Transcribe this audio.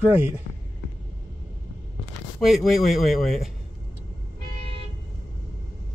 Great. Wait, wait, wait, wait, wait.